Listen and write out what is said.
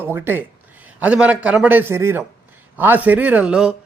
ఒకటే, అది మనకు కనబడే శరీరం. ఆ శరీరంలో